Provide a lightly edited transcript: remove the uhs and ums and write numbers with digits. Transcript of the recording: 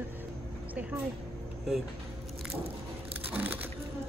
Say hi. Hey.